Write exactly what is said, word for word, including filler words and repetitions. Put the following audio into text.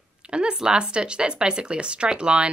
And this last stitch, that's basically a straight line.